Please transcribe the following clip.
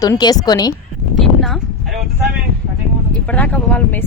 తునికేసుకొని తిన్నా. ఇప్పటిదాకా వాళ్ళు.